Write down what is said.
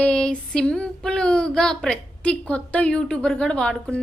సింపుల్గా ప్రతి కొత్త యూట్యూబర్ కూడా వాడుకునే.